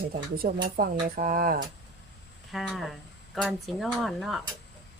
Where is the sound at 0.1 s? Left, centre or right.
Right.